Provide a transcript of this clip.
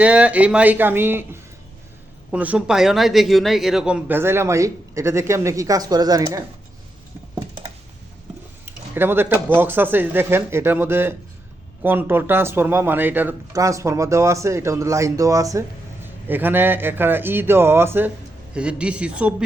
এই মাইক আমি কোনো সময় পাইও নাই, দেখিও নাই এরকম ভেজাইলা মাইক। এটা দেখে আপনি কি কাজ করে জানি না। এটার মধ্যে একটা বক্স আছে, এই দেখেন, এটার মধ্যে কন্ট্রোল ট্রান্সফরমার, মানে এটার ট্রান্সফরমার দেওয়া আছে, এটার মধ্যে লাইন দেওয়া আছে, এখানে একটা ই দেওয়া আছে, এই যে ডিসি 24।